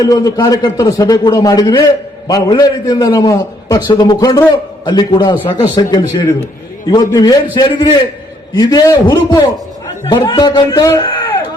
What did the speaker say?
ಒಂದು ಕಾರ್ಯಕರ್ತರ ಸಭೆ ಕೂಡ ಮಾಡಿದ್ವಿ. ಬಹಳ ಒಳ್ಳೆ ರೀತಿಯಿಂದ ನಮ್ಮ ಪಕ್ಷದ ಮುಖಂಡರು ಅಲ್ಲಿ ಕೂಡ ಸಾಕಷ್ಟು ಸಂಖ್ಯೆಯಲ್ಲಿ ಸೇರಿದ್ರು. ಇವತ್ತು ನೀವು ಏನ್ ಸೇರಿದ್ರಿ, ಇದೇ ಹುರುಪು ಬರ್ತಕ್ಕಂಥ.